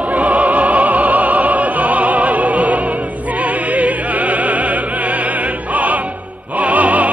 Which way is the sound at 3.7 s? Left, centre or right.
Right.